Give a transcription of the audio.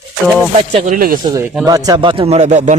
তো বাচ্চা করে লেগেছে এখানে। বাচ্চা বাচ্চা মানে।